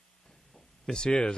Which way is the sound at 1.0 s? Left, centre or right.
Left.